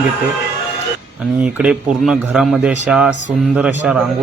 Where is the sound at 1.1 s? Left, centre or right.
Centre.